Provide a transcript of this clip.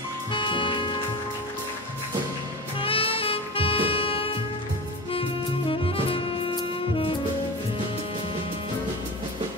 (no speech)